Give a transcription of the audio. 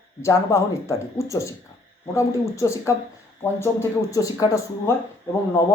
যানবাহন ইত্যাদি। উচ্চশিক্ষা, মোটামুটি উচ্চশিক্ষা পঞ্চম থেকে উচ্চশিক্ষাটা শুরু হয় এবং নবম।